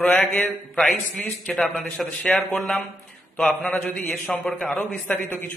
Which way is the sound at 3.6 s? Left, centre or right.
Left.